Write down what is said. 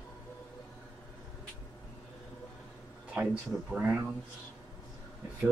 Titans for the Browns. And Philly.